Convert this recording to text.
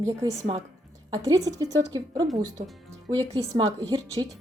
М'який смак, а 30% робусту, у який смак гірчить.